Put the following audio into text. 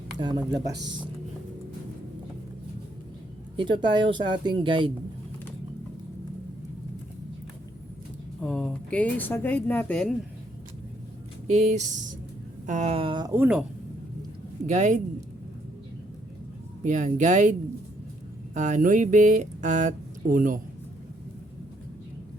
Maglabas. Ito tayo sa ating guide. Okay, sa guide natin is 1. Guide, yan, guide 9 at 1.